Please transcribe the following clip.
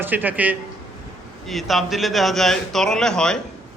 সেটাকে তাপ দিলে দেখা যায় তরলে হয়।